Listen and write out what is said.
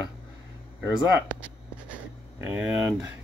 There's that. And